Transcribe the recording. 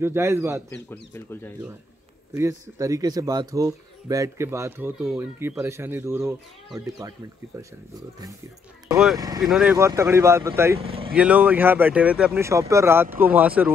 जो जायज़ बात, बिल्कुल बिल्कुल जायज़ जो है। तो ये तरीके से बात हो, बैठ के बात हो, तो इनकी परेशानी दूर हो और डिपार्टमेंट की परेशानी दूर हो। Thank you. तो इन्होंने एक और तगड़ी बात बताई, ये लोग यहाँ बैठे हुए थे अपनी शॉप पर, रात को वहाँ से।